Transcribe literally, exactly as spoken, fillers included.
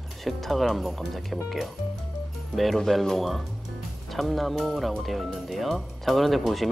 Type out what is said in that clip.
식탁을 한번 검색해 볼게요. 메루벨롱아 참나무라고 되어 있는데요. 자, 그런데 보시면